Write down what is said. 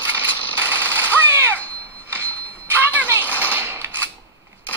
Clear! Cover me!